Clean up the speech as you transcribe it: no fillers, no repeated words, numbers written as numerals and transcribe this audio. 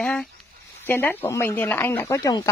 Ha. Trên đất của mình thì là anh đã có trồng.